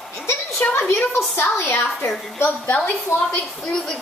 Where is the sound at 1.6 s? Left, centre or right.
Left.